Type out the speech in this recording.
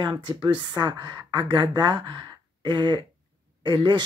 Un petit peu ça, Agada, et elle est.